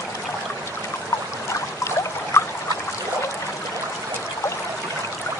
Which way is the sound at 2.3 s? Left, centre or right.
Left.